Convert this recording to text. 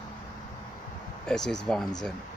Es ist Wahnsinn.